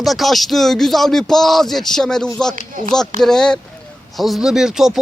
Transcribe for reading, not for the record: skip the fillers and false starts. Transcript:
Da kaçtı. Güzel bir pas, yetişemedi uzak uzak direğe. Hızlı bir top.